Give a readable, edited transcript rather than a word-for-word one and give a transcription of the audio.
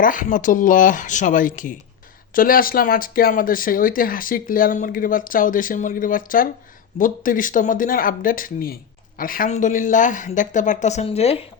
রহমতুল্লাহ সবাইকে। চলে আসলাম আজকে আমাদের সেই ঐতিহাসিক লেয়ার মুরগির বাচ্চা ও দেশি মুরগির বাচ্চার 32তম দিনের আপডেট নিয়ে। আলহামদুলিল্লাহ, দেখতে পারতাছেন যে।